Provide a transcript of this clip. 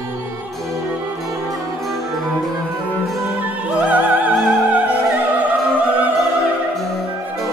(no speech)